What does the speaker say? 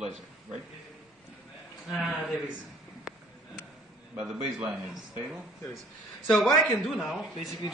Right? There is. But the baseline is stable? There is. So what I can do now, basically.